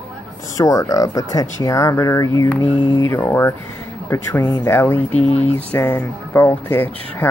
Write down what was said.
sort of potentiometer you need, or between the LEDs and voltage,